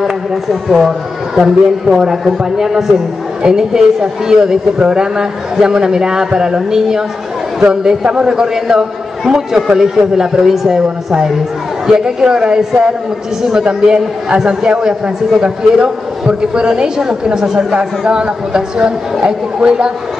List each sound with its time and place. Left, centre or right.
0.0 s a man's voice: centre; by 19.9 s right